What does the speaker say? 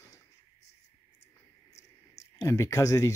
And because of these